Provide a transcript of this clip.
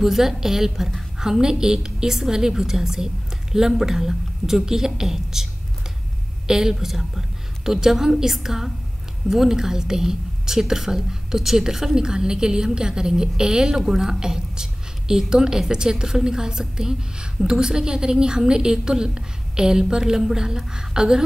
भुजा एल पर हमने एक इस वाली भुजा से लंब डाला जो कि है एच, एल भुजा पर। तो जब हम इसका वो निकालते हैं क्षेत्रफल, तो क्षेत्रफल निकालने के लिए हम क्या करेंगे, एल गुणा एच। एक तो हम ऐसे क्षेत्रफल निकाल सकते हैं, दूसरा क्या करेंगे, हमने एक तो एल पर लंब डाला, अगर हम